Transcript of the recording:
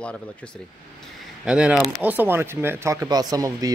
lot of electricity. And then also wanted to talk about some of the